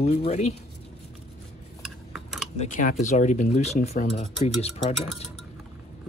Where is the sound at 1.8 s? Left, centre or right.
Centre.